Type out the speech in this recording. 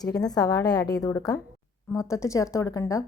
വെച്ചിരിക്കുന്ന സവാള ആഡ് ചെയ്ത് കൊടുക്കാം. മൊത്തത്തിൽ ചേർത്ത് കൊടുക്കണ്ട.